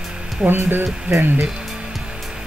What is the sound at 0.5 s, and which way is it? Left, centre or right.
Speech, right.